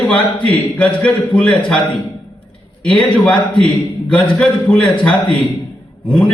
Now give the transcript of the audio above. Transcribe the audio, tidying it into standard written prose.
વાતથી ગજગજ ફૂલે છાતી, એ જ વાતથી ગજગજ ફૂલે છાતી, હું.